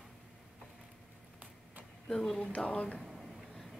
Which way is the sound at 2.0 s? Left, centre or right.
Centre.